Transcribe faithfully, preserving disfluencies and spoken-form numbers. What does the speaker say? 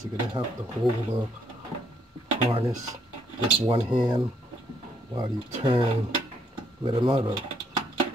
You're gonna have to hold the harness with one hand while you turn with another.